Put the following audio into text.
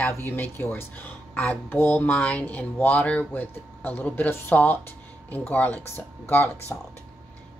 However you make yours. I boil mine in water with a little bit of salt and garlic salt.